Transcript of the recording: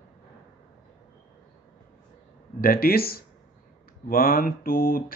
That is 1, 2,